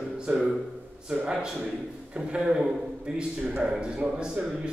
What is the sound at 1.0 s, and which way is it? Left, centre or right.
A man's voice, centre.